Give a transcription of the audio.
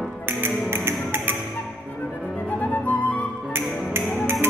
(no speech)